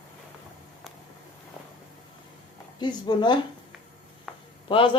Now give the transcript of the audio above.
Biz bunu bazı